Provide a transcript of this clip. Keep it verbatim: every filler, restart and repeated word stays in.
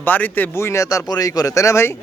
বাড়িতে বুই নেয়, তারপরে এই করে, তাই না ভাই?